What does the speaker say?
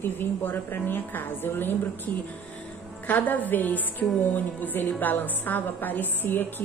E vim embora para minha casa. Eu lembro que cada vez que o ônibus ele balançava, parecia que